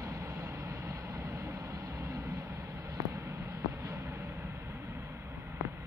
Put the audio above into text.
(no speech)